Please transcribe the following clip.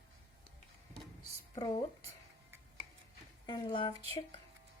Спрут. Енлавчик.